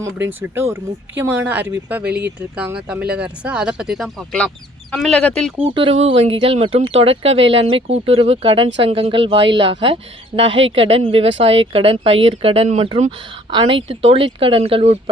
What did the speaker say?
அப்படின்னு சொல்லிட்டு ஒரு முக்கியமான அறிவிப்பை வெளியிட்டிருக்காங்க தமிழக அரசு. அதை பற்றி தான் பார்க்கலாம். தமிழகத்தில் கூட்டுறவு வங்கிகள் மற்றும் தொடக்க வேளாண்மை கூட்டுறவு கடன் சங்கங்கள் வாயிலாக நகைக்கடன், விவசாய கடன், பயிர்க்கடன் மற்றும் அனைத்து தொழிற்கடன்கள் உட்பட.